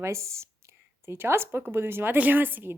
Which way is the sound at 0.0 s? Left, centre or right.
Right.